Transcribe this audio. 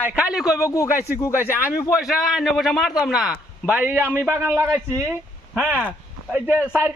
খালি কইব গু খাইছি গু খাইছি। আমি পয়সা আন্য পয়সা মারতাম না ভাই। আমি বাগান লাগাইছি, হ্যাঁ, এই যে 4।